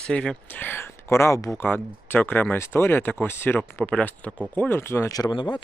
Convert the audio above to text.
Кора у бука — це окрема історія, такого сіро-попелястого такого кольору, тут вона червонувата.